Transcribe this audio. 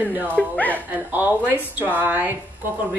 Know that I always try Coco.